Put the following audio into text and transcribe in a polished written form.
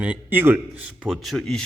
이글 스포츠.